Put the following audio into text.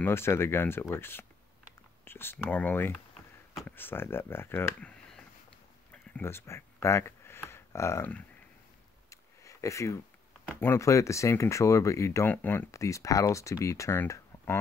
Most other guns it works just normally. Slide that back up. It goes back. If you want to play with the same controller but you don't want these paddles to be turned